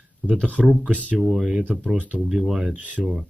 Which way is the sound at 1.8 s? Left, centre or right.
Right.